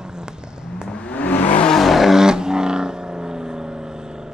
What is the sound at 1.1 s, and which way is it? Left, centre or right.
Vehicle, left.